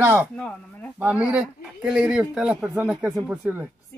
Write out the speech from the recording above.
No, no me lo Va, mire, ¿qué le diría usted a las personas que hacen posible?